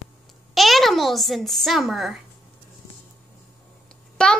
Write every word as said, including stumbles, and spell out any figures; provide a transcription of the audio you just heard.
Animals in summer.